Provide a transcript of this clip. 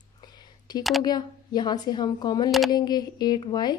ठीक हो गया। यहाँ से हम कॉमन ले लेंगे 8y।